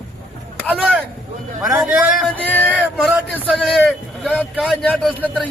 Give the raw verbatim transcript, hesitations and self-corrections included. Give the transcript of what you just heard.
आलोय मुंबईमध्ये मराठी सगळे. जगात काय नेट असलं तर.